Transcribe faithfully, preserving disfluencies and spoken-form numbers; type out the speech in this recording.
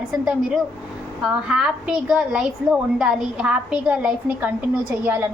పర్సన్తో మీరు హ్యాపీగా లైఫ్లో ఉండాలి, హ్యాపీగా లైఫ్ని కంటిన్యూ చేయాలని.